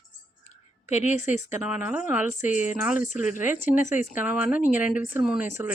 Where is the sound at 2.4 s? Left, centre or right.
Left.